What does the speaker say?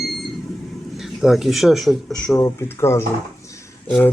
Так, і ще що підкажу.